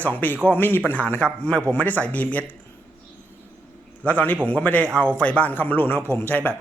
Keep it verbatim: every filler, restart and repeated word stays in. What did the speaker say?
สอง ปีก็ไม่มีปัญหานะครับไม่ผมไม่ได้ใส่ BMS แล้วตอนนี้ผมก็ไม่ได้เอาไฟบ้านเข้ามาร่วมนะครับผมใช้แบบ